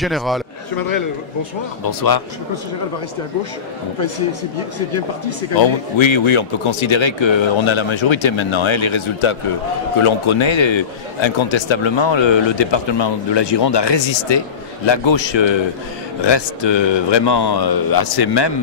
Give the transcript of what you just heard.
Général. Monsieur Madrelle, bonsoir. Bonsoir. Le Conseil général va rester à gauche. Enfin, c'est bien parti, c'est gagné. Oh, oui, on peut considérer qu'on a la majorité maintenant. Hein, les résultats que l'on connaît, incontestablement, le département de la Gironde a résisté. La gauche reste vraiment assez même.